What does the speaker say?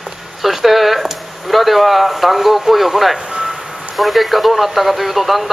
そして裏では談合行為を行い、その結果どうなったかというと、だんだん。